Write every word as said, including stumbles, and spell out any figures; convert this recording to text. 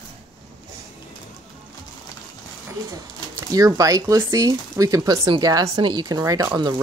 Your bike, Lissy, we can put some gas in it. You can ride it on the road.